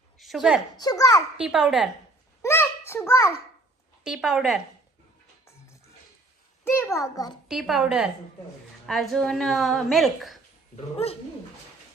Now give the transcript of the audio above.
Sugar. Sugar. Tea powder. नाही, sugar. Tea powder. Tea powder. Tea powder. अजून milk.